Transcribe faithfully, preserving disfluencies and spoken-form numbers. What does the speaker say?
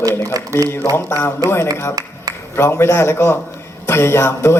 เลยนะครับ มีร้องตามด้วยนะครับ ร้องไม่ได้แล้วก็พยายามด้วย